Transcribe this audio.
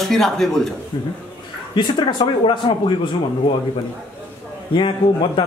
तस्बिर आफै बोल्छ। यो क्षेत्रका सबै वडासम्म पुगेको छु भन्नुभयो अघि पनि। यहाँको मतदाता।